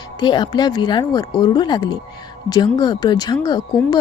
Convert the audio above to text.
ते आपल्या वीरांवर ओरडू लागले. जंग, प्रजंग, कुंभ.